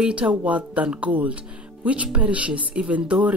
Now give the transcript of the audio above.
Greater worth than gold, which perishes even though.